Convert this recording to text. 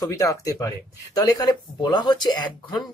ছবিটা আঁকতে পারে। তাহলে এখানে বলা হচ্ছে 1 ঘন্টা।